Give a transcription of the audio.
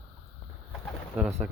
Zaraz tak.